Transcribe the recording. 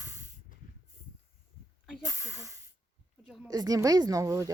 А як його одягнути? Зніми і знову одягни.